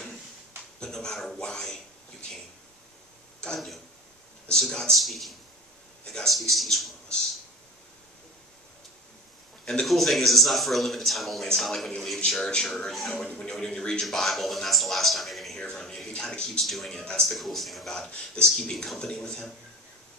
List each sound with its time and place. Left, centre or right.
0.7 s speech: centre
3.5 s a man's voice: centre
4.9 s a man's voice: centre
9.8 s a man's voice: centre
13.2 s speech: centre
14.0 s a man's voice: centre
15.6 s speech: centre
16.6 s a man's voice: centre
17.9 s speech: centre